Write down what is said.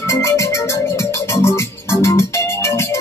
(no speech)